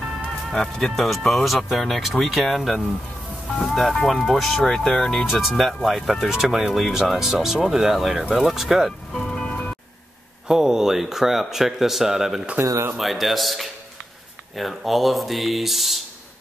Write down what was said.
I have to get those bows up there next weekend, and that one bush right there needs its net light, but there's too many leaves on it still, so we'll do that later, but it looks good. Holy crap, check this out. I've been cleaning out my desk, and all of these